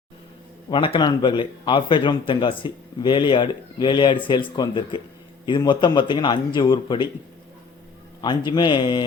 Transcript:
வணக்கம் நண்பர்களே, ஆஃபேஜ்ரம் தென்காசி வேலியாடு சேல்ஸ்க்கு வந்திருக்கு. இது மொத்தம் பார்த்தீங்கன்னா 5 உருப்படி, அஞ்சுமே.